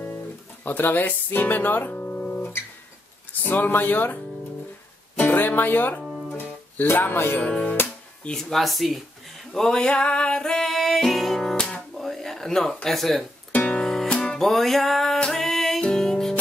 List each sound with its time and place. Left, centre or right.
0.7 s speech: left
6.3 s music: left
7.4 s speech: left
8.4 s music: centre
9.5 s music: centre
12.0 s a sound: centre
12.8 s music: centre
13.5 s music: left
13.7 s music: centre
14.5 s music: centre